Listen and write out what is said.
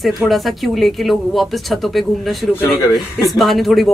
से थोड़ा सा क्यू लेके लोग वापस छतों पे घूमना शुरू करें, इस बहाने थोड़ी।